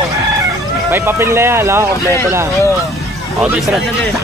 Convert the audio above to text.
May papel na yan, ha? Kompleto na. Oo. O, dito na.